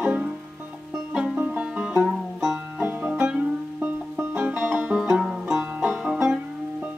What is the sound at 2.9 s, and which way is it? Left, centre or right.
Music, right.